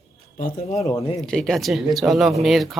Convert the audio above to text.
পাতাবাহার অনেক। ঠিক আছে, চলো মেয়ের।